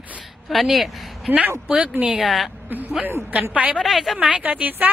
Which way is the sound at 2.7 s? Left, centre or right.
Right.